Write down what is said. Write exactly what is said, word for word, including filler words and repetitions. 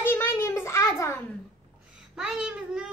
My name is Adam. My name is.